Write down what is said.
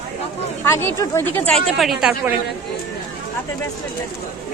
আগে একটু ওইদিকে যাইতে পারি, তারপরে।